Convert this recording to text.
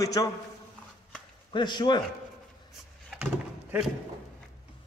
있죠? 그냥 쉬워요. Tapping.